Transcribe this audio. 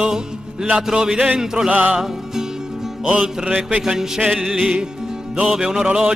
La trovi dentro là, oltre quei cancelli dove un orologio.